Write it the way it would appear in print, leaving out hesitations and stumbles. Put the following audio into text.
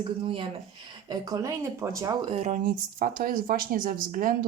Rezygnujemy. Kolejny podział rolnictwa to jest właśnie ze względu